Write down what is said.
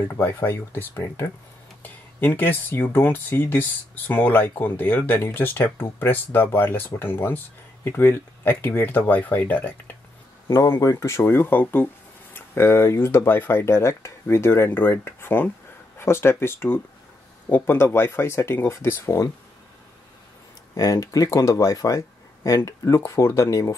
Wi-Fi of this printer. In case you don't see this small icon there, then you just have to press the wireless button once. It will activate the Wi-Fi Direct. Now I'm going to show you how to use the Wi-Fi Direct with your Android phone. First step is to open the Wi-Fi setting of this phone and click on the Wi-Fi and look for the name of